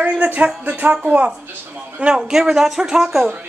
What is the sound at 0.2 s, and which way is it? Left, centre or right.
Music, right.